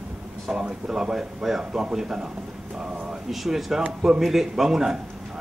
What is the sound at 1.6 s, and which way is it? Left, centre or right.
Speech, centre.